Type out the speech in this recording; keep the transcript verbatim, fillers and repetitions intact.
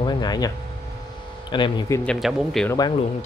Phải ngại nha. Anh em nhiều khi anh trăm trả bốn triệu nó bán luôn.